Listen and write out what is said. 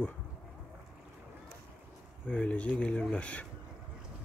Böylece gelirler.